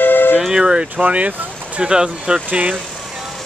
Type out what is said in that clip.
January 20th, 2013.